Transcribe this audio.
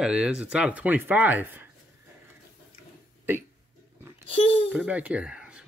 That is. It's out of 25. Hey, put it back here.